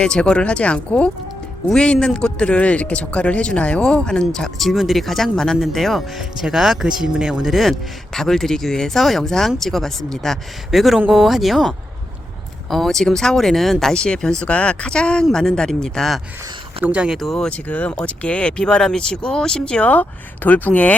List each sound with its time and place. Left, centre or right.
0.0 s speech: centre
6.4 s speech: centre
10.7 s speech: centre
12.7 s speech: centre
13.9 s speech: centre
16.8 s speech: right
17.2 s speech: centre
17.5 s speech: left
19.8 s speech: left